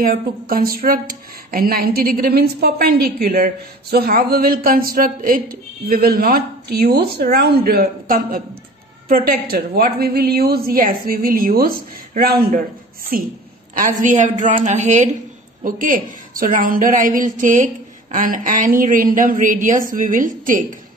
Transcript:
Have to construct, and 90 degree means perpendicular. So how we will construct it? We will not use round protractor. What we will use? Yes, we will use rounder. See, as we have drawn ahead, okay, so rounder I will take, and any random radius we will take.